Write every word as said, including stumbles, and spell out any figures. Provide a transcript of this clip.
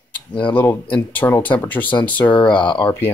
A little internal temperature sensor, uh, R P M.